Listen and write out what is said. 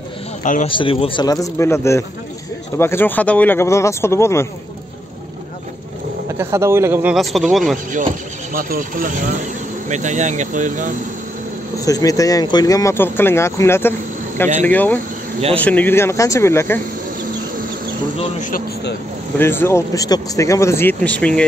Almashtirib yuborsalaringiz bo'ladi. Akajon, ходовой larga biron расход i bormi? Aka, ходовой larga biron расход i bormi? Yo'q, motor qilingan, metan yangi qo'yilgan. Xo'sh, metan yangi qo'yilgan, motor qilingan, akkumulyator kamchiligi yo'qmi? Mashina yurgani qancha bo'ldi, aka? 169 ta. 169 degan, 170 mingga.